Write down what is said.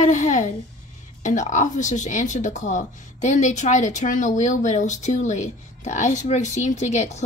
Ahead. And the officers answered the call. Then they tried to turn the wheel, but it was too late. The iceberg seemed to get